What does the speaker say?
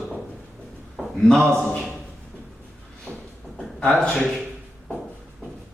Nazik, erçek.